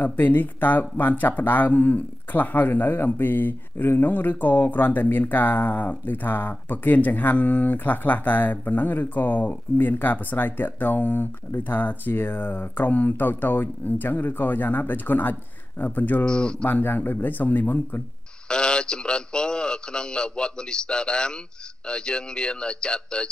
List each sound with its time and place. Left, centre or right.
0.0 s speech: left
16.3 s a man's voice: left
16.6 s speech: left
18.5 s a man's voice: left